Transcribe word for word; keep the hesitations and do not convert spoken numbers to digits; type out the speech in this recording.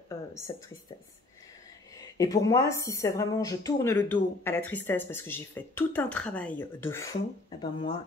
euh, cette tristesse. Et pour moi, si c'est vraiment je tourne le dos à la tristesse parce que j'ai fait tout un travail de fond, eh ben moi,